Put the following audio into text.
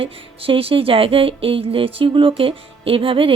সেই সেই জায়গায় এই লেচিগুলোকে এভাবে।